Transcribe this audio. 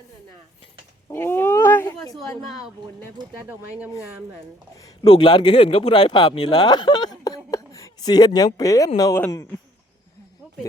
โอ้ย คือว่าชวนมาเอาบุญนะผู้จัดดอกไม้งามๆหั่น ลูกหลานก็เห็นกับผู้ใดภาพนี่ล่ะ สิเฮ็ดหยังเป็นเนาะวัน บ่เป็น